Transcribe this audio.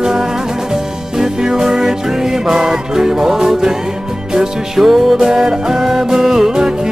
If you were a dream, I'd dream all day, just to show that I'm a lucky.